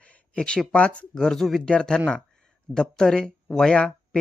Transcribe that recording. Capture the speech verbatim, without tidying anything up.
एकशे पाच गरजू विद्यार्थ्यांना दप्तरे, वह्या.